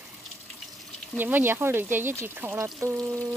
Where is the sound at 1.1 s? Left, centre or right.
Centre.